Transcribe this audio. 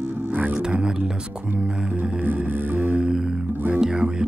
አልተመለስኩም ወዲያው።